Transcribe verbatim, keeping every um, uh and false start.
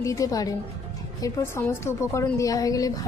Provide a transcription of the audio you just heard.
দিতে পারেন। এরপর সমস্ত উপকরণ দেওয়া হয়ে গেলে।